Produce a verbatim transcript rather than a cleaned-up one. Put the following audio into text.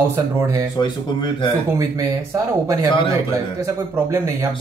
खाओसन road है, सोई सुखुमवित है, सुखुमवित में है, सारा ओपन है अभी नाइट लाइफ, तो ऐसा कोई प्रॉब्लम नहीं है।